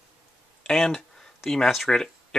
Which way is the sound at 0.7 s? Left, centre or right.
Centre.